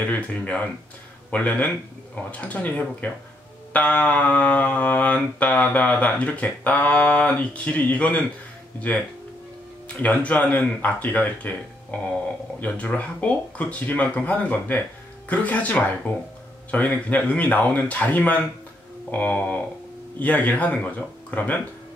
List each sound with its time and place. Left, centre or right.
0.0 s speech: centre
1.3 s mantra: centre
2.1 s speech: centre
3.7 s mantra: centre
9.9 s mantra: centre